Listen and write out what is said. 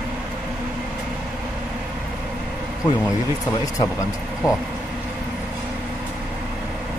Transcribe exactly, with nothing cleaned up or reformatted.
Oh Junge, hier riecht's aber echt verbrannt. Boah.